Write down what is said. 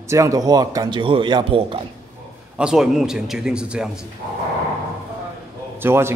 这样的话感觉会有压迫感。啊，所以目前决定是这样子。这我先。